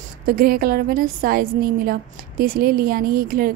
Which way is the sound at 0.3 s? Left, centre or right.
Right.